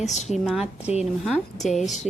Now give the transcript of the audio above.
శ్రీమాత్రే నమః. జయ శ్రీ.